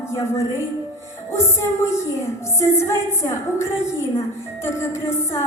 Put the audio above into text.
Явори. Усе моє, все зветься Україна, така краса.